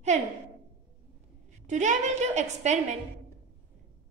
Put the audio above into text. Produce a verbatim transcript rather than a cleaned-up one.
Hello. Today I will do experiment.